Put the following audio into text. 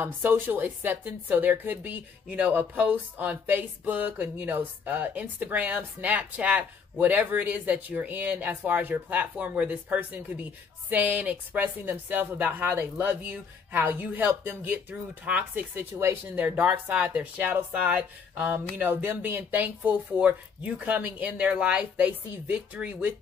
Social acceptance. So there could be, you know, a post on Facebook and, you know, Instagram, Snapchat, whatever it is that you're in as far as your platform, where this person could be saying, expressing themselves about how they love you, how you help them get through toxic situation, their dark side, their shadow side, you know, them being thankful for you coming in their life. They see victory with